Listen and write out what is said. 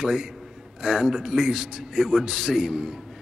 And at least it would seem.